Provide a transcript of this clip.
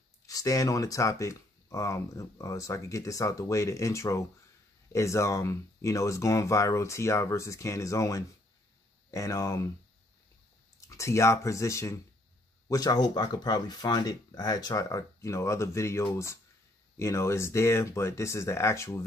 Staying on the topic, so I could get this out the way, the intro is, you know, it's going viral, T.I. versus Candace Owens, and T.I. position, which I hope I could probably find it. I had tried, you know, other videos, you know, it's there, but this is the actual